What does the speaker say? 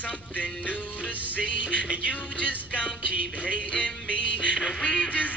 Something new to see, and you just gon' keep hating me, and we just.